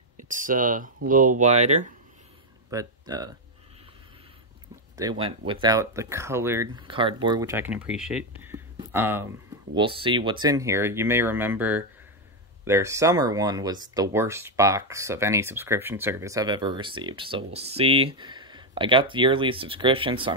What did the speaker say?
It's a little wider, but they went without the colored cardboard, which I can appreciate. We'll see what's in here. You may remember their summer one was the worst box of any subscription service I've ever received, so we'll see. I got the yearly subscription, so I'm